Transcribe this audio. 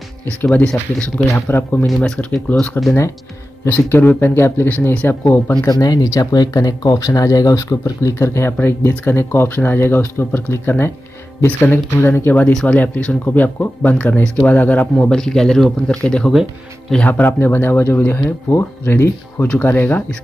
इसके बाद इस एप्लीकेशन को यहाँ पर आपको मिनिमाइज़ करके क्लोज कर देना है। जो सिक्योर VPN का एप्लीकेशन है इसे आपको ओपन करना है। नीचे आपको एक कनेक्ट का ऑप्शन आ जाएगा, उसके ऊपर क्लिक करके यहाँ पर एक डिस्कनेक्ट का ऑप्शन आ जाएगा, उसके ऊपर क्लिक करना है। डिस्कनेक्ट हो जाने के बाद इस वाले एप्लीकेशन को भी आपको बंद करना है। इसके बाद अगर आप मोबाइल की गैलरी ओपन करके देखोगे तो यहाँ पर आपने बनाया हुआ जो वीडियो है वो रेडी हो चुका रहेगा।